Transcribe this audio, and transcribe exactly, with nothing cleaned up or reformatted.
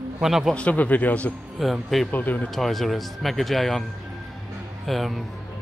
When I've watched other videos of um, people doing the Toys R Us, Mega J on um,